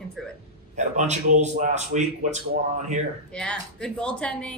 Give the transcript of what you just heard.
Through it. Had a bunch of goals last week. What's going on here? Yeah, good goaltending.